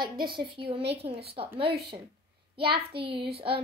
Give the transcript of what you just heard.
Like this, if you were making a stop motion, you have to use